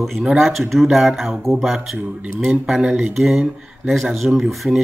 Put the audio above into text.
In order to do that, I'll go back to the main panel again. Let's assume you finish.